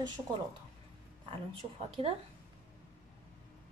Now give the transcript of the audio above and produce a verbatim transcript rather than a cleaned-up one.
الشوكولاتة. تعالوا نشوفها كده.